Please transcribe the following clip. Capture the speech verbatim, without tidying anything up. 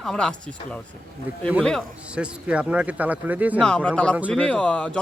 আমরা আসছি স্কুল আওয়ার্সে। এই বলে শেষ কি আপনারা কি তালা খুলে দিয়েছেন? পঠন না, আমরা তালা খুলিনি। পাঠন শুরু হয়েছে? আহ,।